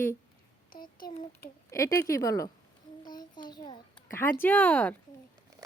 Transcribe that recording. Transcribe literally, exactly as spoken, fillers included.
এটা কি বলো? গাজর।